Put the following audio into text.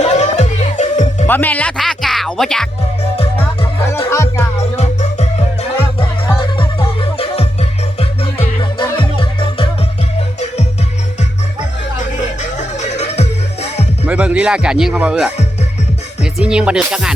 บ่แม่นแล้วทากาวบ่จัก ไปเบิ่งลีลาการยิงของบ่าวเอื้อ เดี๋ยวสิยิงบ่เดือดจักอัน